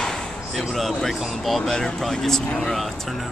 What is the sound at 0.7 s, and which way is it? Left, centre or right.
Speech, centre.